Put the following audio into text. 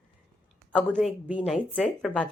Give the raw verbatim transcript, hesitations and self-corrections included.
अगोदर एक बी नाहीच आहे, पण बाकी.